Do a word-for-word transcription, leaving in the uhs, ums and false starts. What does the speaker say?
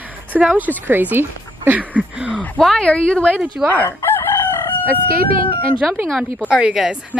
So that was just crazy. Why are you the way that you are? Escaping and jumping on people. All right, you guys.